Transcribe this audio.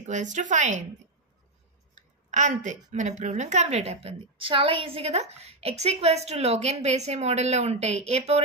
Equals to 5 అయింది. అంతే, మన ప్రాబ్లం కంప్లీట్ అయిపోయింది. చాలా ఈజీ కదా. X equals to log n base a మోడల్లో ఉంటే ఏ పవర్.